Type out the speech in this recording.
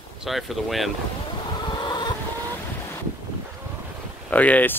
Sorry for the wind. Okay,